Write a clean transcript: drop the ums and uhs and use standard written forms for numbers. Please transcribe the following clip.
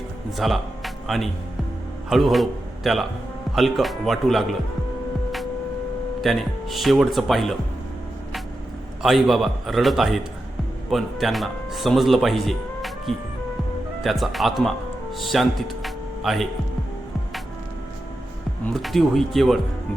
झाला आणि हळूहळू त्याला हलकं वाटू लागलं. त्याने शेवटचं पाहिलं. आई बाबा रडत आहेत, पण त्यांना समजलं पाहिजे की त्याचा आत्मा शांतीत आहे. मृत्यू ही केवळ.